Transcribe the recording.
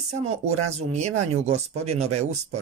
Samo u razumijevanju Gospodinove usporedbe.